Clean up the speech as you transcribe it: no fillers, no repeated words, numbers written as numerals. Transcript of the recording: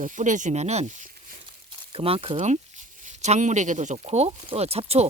뿌려주면은 그만큼 작물에게도 좋고 또 잡초.